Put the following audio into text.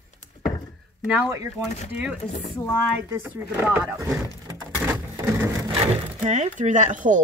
Now what you're going to do is slide this through the bottom. Okay, through that hole.